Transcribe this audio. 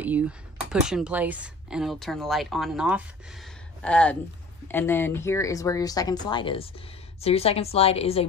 You push in place and it'll turn the light on and off. And then here is where your second slide is. So your second slide is a